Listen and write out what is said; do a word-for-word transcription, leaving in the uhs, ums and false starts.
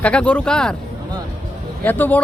কাকা, গরু কার? এত বড়।